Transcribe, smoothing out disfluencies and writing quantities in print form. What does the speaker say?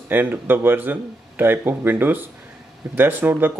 and the version type of Windows. If that's not the